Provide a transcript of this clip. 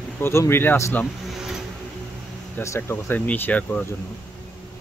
প্রথম রিলে আসলাম জাস্ট একটা কথা এমনি শেয়ার করার জন্য।